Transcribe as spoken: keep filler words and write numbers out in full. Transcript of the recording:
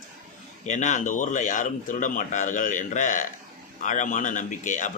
ஏன்னா அந்த ஊரில் யாரும் திருட மாட்டார்கள் என்ற ஆழமான நம்பிக்கை. அப்படி.